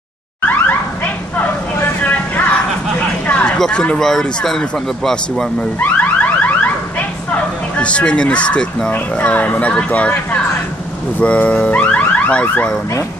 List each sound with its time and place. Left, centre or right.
0.5 s car alarm: left
2.0 s vehicle: left
3.3 s a sound: left
3.7 s speech: left
4.0 s speech: centre
5.8 s car alarm: left
8.9 s speech: left